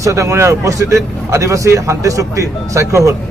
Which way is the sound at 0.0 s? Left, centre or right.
Right.